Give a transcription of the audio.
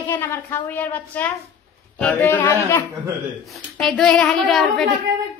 দেখেন আমার খাউয়ার বাচ্চা, এই দইয়ের হাঁড়িটা ওর পেটে।